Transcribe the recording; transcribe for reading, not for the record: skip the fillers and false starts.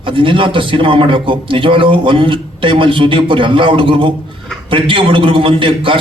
ಅದು ನಿಲ್ಲುವಂಥ ಸಿನಿಮಾ ಮಾಡಬೇಕು. ನಿಜವಾಗ್ಲೂ ಒಂದು ಟೈಮಲ್ಲಿ ಸುದೀಪ್ ಅವ್ರು ಎಲ್ಲ ಹುಡುಗರಿಗೂ, ಪ್ರತಿಯೊಬ್ಬ ಹುಡುಗರಿಗೂ ಮುಂದೆ ಕಾರ್.